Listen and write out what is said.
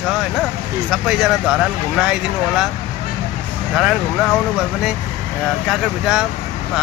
छ हैन। सबैजना धरान घुम्न आइदिनु होला। धरान घुम्न आउनुभयो भने काँकडभिट्टा।